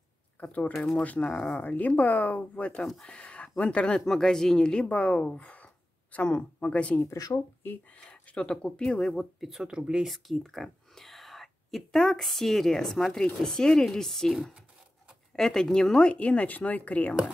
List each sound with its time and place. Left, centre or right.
0.4 s speech: left
0.7 s speech: centre
1.0 s speech: left
9.4 s speech: centre
9.7 s speech: centre
10.0 s speech: centre; by 17.1 s left